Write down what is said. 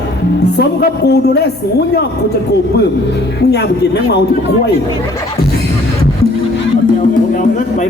สมกับกูดูแลสูย่อกูจนกูปลื้มมึงยามกูกินแมงเมาที่คุ้ย เอาเงินไป